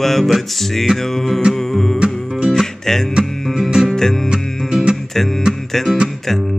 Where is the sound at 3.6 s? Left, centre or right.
Centre.